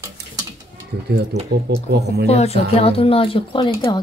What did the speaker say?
Tus twg tus quaj quaj quaj qhov muag liab. Quaj tsuas kiag ob tug no tsis quaj li tej.